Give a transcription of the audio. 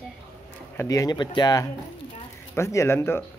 Hadiahnya pecah. Pas jalan tuh.